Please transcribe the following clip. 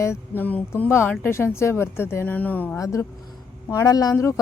ನಮ್ಗೆ ತುಂಬ ಆಲ್ಟ್ರೇಷನ್ಸೇ ಬರ್ತದೆ. ನಾನು ಆದರೂ ಮಾಡಲ್ಲ ಅಂದರೂ.